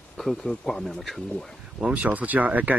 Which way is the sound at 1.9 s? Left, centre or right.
Right.